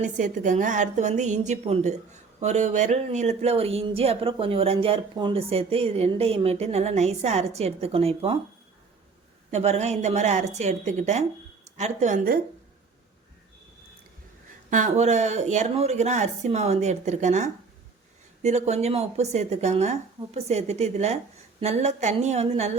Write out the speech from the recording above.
சேர்த்துக்கோங்க. அடுத்து வந்து இஞ்சி பூண்டு ஒரு விரல் நீளத்தில் ஒரு இஞ்சி, அப்புறம் கொஞ்சம் ஒரு 5-6 பூண்டு சேர்த்து இது ரெண்டையுமேட்டு நல்லா நைஸாக அரைச்சி எடுத்துக்கணும். இப்போ இந்த பாருங்கள், இந்த மாதிரி அரைச்சி எடுத்துக்கிட்டேன். அடுத்து வந்து ஒரு 200 கிராம் அரிசி மாவு வந்து எடுத்துருக்கேன் நான். இதில் கொஞ்சமாக உப்பு சேர்த்துக்கோங்க. உப்பு சேர்த்துட்டு இதில் நல்லா தண்ணியை வந்து நல்லா